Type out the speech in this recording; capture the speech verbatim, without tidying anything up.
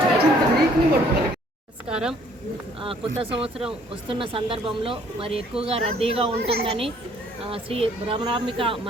నమస్కారం. ఆ, కొత్త సంవత్సరం వస్తున్న సందర్భంలో మరి ఎక్కువగా రద్దీగా ఉంటుందని ఆ, శ్రీ భ్రమరాంబిక.